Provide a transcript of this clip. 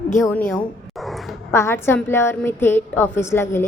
घेऊन येऊ. पहाट संपल्यावर मी थेट ऑफिसला गेले.